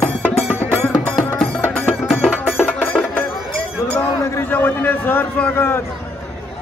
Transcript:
दुधगाव नगरीच्या वतीने सहर्ष स्वागत.